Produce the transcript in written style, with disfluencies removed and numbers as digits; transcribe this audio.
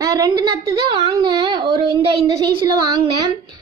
நான் 2 நத்து தான் வாங்கினேன். ஒரு இந்த சைஸில் வாங்கினேன்.